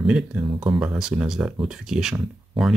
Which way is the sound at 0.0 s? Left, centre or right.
Centre.